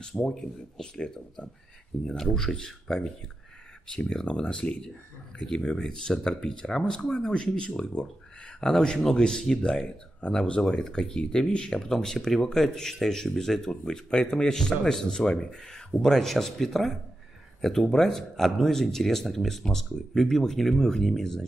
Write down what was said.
Смокинг, и после этого там не нарушить памятник всемирного наследия, каким является центр Питера. А Москва, она очень веселый город. Она очень многое съедает, она вызывает какие-то вещи, а потом все привыкают и считают, что без этого быть. Поэтому я сейчас согласен с вами. Убрать сейчас Петра – это убрать одно из интересных мест Москвы. Любимых, нелюбимых не имеет значения.